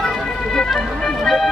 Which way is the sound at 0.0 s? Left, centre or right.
Centre.